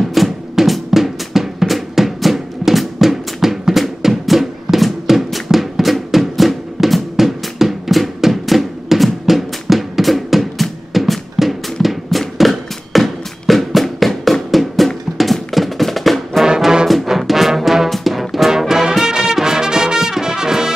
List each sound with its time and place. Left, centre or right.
0.1 s music: centre
0.8 s drum: centre
4.0 s music: centre
16.4 s brass instrument: centre
16.8 s music: centre